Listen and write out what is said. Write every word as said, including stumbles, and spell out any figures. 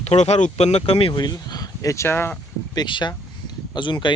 थोडंफार उत्पन्न कमी होईल याच्यापेक्षा अजून काही.